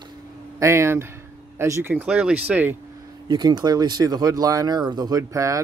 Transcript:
And as you can clearly see, you can clearly see the hood liner or the hood pad.